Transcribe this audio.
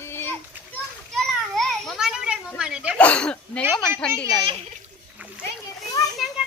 મમ્માને ઉડાડ, મમ્માને દે. નહીં હો, મને ઠંડી લાગે.